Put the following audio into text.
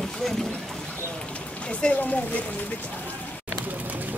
Esaleka mwa obeta.